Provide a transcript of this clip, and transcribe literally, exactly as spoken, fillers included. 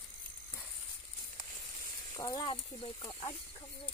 Có làm thì mới có ăn, không.